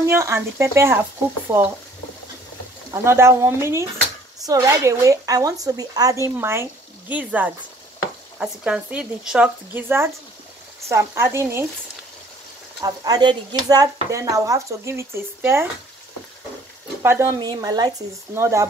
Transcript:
Onion and the pepper have cooked for another 1 minute. So right away I want to be adding my gizzard. As you can see, the chopped gizzard. So I'm adding it. I've added the gizzard. Then I'll have to give it a stir. Pardon me, my light is not that